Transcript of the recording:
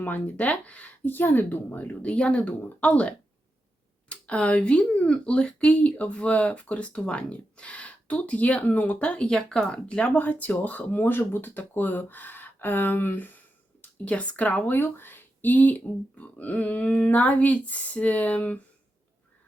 Ніде. Я не думаю, люди, я не думаю. Але він легкий в користуванні. Тут є нота, яка для багатьох може бути такою яскравою і навіть.